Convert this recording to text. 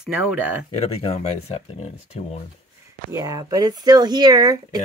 Snoda. It'll be gone by this afternoon. It's too warm. Yeah, but it's still here.